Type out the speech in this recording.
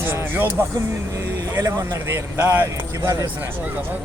Yol bakım elemanları diyelim daha kibarcasına. O zaman.